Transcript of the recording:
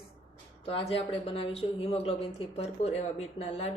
તો આજે આપણે બનાવીશું હિમોગ્લોબિનથી ભરપૂર એવા બીટના લાડુ.